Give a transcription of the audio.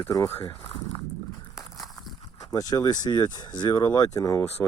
Трохи. Почали сіяти з євролайтінгову.